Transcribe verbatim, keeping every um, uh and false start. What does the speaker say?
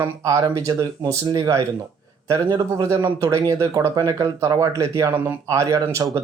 ആരംഭിച്ചത് മുസ്ലിം ലീഗായിരുന്നു. തെരഞ്ഞെടുപ്പ് പ്രചരണം തുടങ്ങിയത് കൊടപ്പനക്കൽ തറവാട്ടിലെത്തിയാണെന്നും ആര്യാടൻ ഷൗക്കത്ത്.